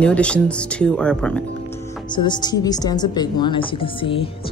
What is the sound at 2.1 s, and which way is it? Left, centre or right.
Speech, centre.